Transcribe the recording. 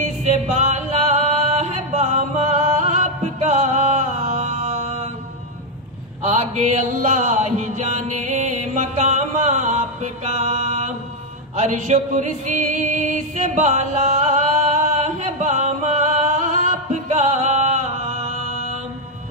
से बाला है बाम आपका, आगे अल्लाह ही जाने मकाम आपका। अर्श कुर्सी से बाला है बाम आपका।